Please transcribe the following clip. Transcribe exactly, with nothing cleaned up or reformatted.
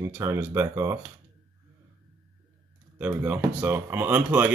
Turn this back off. There we go. So I'm gonna unplug it.